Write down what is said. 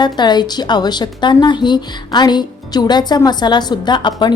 तळायची आवश्यकता नाही आणि चिवड्याचा मसालासुद्धा आपण.